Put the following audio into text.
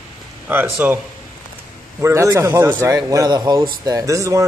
All right, so what it really comes That's a hose, right? One of the hose that... This is one.